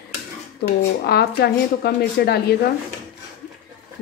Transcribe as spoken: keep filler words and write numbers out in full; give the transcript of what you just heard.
तो आप चाहें तो कम मिर्चें डालिएगा।